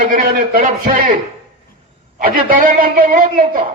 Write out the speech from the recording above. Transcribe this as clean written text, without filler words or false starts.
आणि दडपशाही. अजितदादांना आमचा विरोध नव्हता.